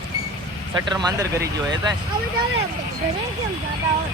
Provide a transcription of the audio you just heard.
શટરમાં અંદર કરી ગયો હેતાંશ. હવે ઘરે કેમ જતા?